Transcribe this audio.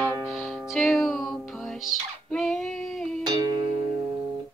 To push me.